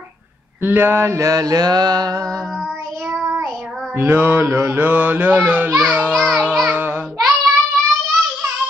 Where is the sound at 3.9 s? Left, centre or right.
Right.